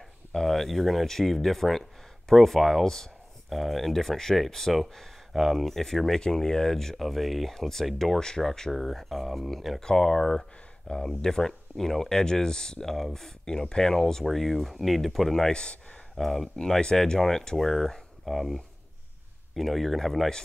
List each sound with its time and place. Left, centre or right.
0.3 s speech: centre
9.8 s speech: centre
16.2 s speech: centre